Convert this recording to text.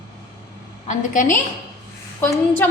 అందుకని కొంచెం.